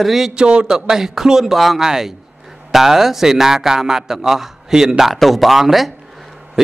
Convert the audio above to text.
រាជចូលទៅបេះខ្លួនព្រះអង្គឯង តើសេនាកាមាត្យទាំងអស់ហ៊ានដាក់ទោសព្រះអង្គទេ?